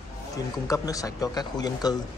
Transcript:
Chuyên cung cấp nước sạch cho các khu dân cư.